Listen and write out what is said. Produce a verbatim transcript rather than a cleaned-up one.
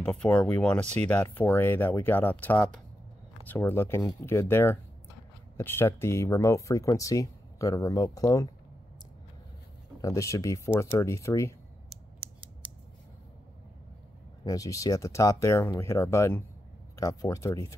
Before we want to see that four A that we got up top. So we're looking good there. Let's check the remote frequency. Go to remote clone. Now this should be four thirty-three. And as you see at the top there, when we hit our button, got four thirty-three.